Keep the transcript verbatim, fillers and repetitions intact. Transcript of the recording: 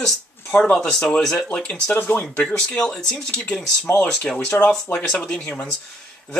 Part about this, though, is that, like, instead of going bigger scale, it seems to keep getting smaller scale. We start off, like I said, with the Inhumans.